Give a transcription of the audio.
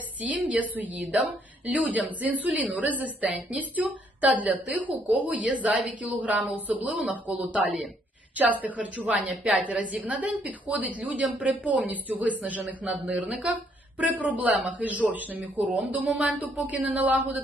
Всім м'ясоїдам, людям з інсулінорезистентністю та для тих, у кого є зайві кілограми, особливо навколо талії. Часте харчування 5 разів на день підходить людям при повністю виснажених наднирниках, при проблемах із жовчним міхуром до моменту, поки не налагодити.